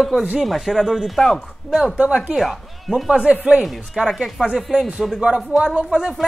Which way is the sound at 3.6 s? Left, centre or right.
Centre.